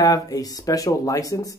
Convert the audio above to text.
Have a special license.